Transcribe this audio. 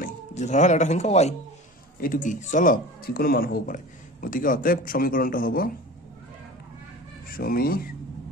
যে ধৰা হ'ল এটা সংখ্যা ৱাই, এইটো কি চলক, যিকোনো মান হ'ব পাৰে। গতিকে অতএব সমীকৰণটো হ'ব।